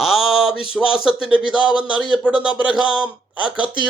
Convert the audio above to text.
ആ വിശ്വാസത്തിന്റെ പിതാവെന്നറിയപ്പെടുന്ന അബ്രഹാം ആ കത്തി.